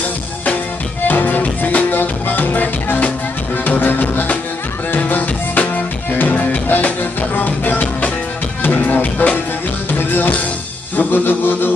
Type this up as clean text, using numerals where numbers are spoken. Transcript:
Avioncito de papel, que por el aire siempre vas, que en el aire se rompió y el motor siguió y siguió. Tucu, tucu, tucu.